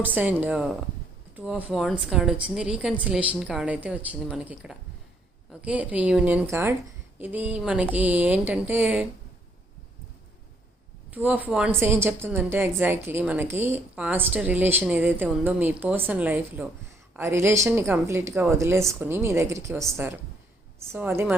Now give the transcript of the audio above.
And Two of Wands card వచ్చింది. Reconciliation card అయితే వచ్చింది మనకి ఇక్కడ. Okay, reunion card. ఇది మనకి ఏంటంటే, two of wands ఏం చెప్తుందంటే, ఎగ్జాక్ట్లీ మనకి పాస్ట్ రిలేషన్ ఏదైతే ఉందో మీ పర్సన్ లైఫ్లో, ఆ రిలేషన్ని కంప్లీట్గా వదిలేసుకుని మీ దగ్గరికి వస్తారు. సో అది.